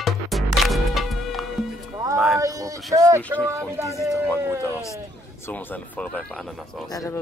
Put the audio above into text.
Mein tropisches Frühstück und die sieht doch mal gut aus. So muss eine vollreife Ananas aussehen.